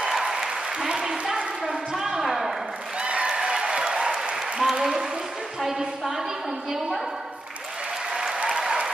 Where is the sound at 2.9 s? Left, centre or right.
Right.